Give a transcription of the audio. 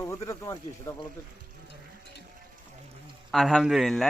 অনুভূতিটা তোমার কি সেটা বলো তো। আলহামদুলিল্লাহ।